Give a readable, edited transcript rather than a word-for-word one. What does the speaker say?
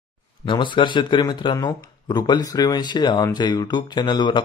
नमस्कार शेतकरी मित्रांनो, रुपाली सूर्यवंशी या आमच्या यूट्यूब चॅनलवर.